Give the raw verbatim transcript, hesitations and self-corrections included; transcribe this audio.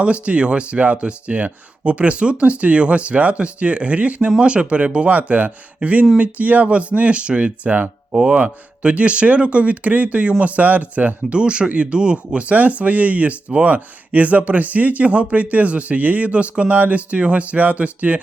Його святості. У присутності Його святості гріх не може перебувати, він миттєво знищується. О, тоді широко відкрийте йому серце, душу і дух, усе своє єство, і запросіть його прийти з усією досконалістю його святості.